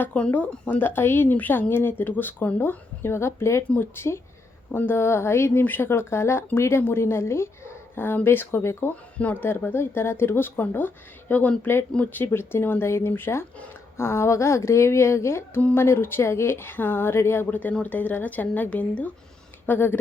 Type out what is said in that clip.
ಹಾಕ್ಕೊಂಡು ಒಂದು 5 ನಿಮಿಷ ಹಂಗೇ ತಿರುಗಿಸ್ಕೊಂಡು ಇವಾಗ ಪ್ಲೇಟ್ ಮುಚ್ಚಿ ಒಂದು 5 ನಿಮಿಷಗಳ ಕಾಲ ಮೀಡಿಯಮ್ ಉರಿನಲ್ಲಿ ಬೇಯಿಸ್ಕೋಬೇಕು. ನೋಡ್ತಾ ಇರ್ಬೋದು, ಈ ಥರ ತಿರುಗಿಸ್ಕೊಂಡು ಇವಾಗ ಒಂದು ಪ್ಲೇಟ್ ಮುಚ್ಚಿ ಬಿಡ್ತೀನಿ ಒಂದು 5 ನಿಮಿಷ. ಆವಾಗ ಗ್ರೇವಿಯಾಗೆ ತುಂಬಾ ರುಚಿಯಾಗಿ ರೆಡಿ ಆಗಿಬಿಡುತ್ತೆ. ನೋಡ್ತಾ ಇದ್ರಲ್ಲ, ಚೆನ್ನಾಗಿ ಬೆಂದು ಇವಾಗ.